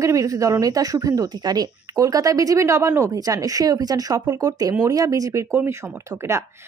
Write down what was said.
বিরোধী দলনেতা শুভেন্দু অধিকারী। কলকাতায় বিজেপির নবান্ন অভিযান, সেই অভিযান সফল করতে মরিয়া বিজেপির কর্মী সমর্থকেরা।